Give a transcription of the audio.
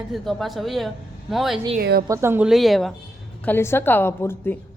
તો પાછા વહી મોવાઈ જઈએ, પતંગો લઈ આવ્યા ખાલી સકાવા પૂરતી.